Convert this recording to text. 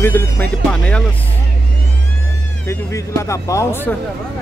Vídeo ali também de panelas. Fez um vídeo lá da balsa.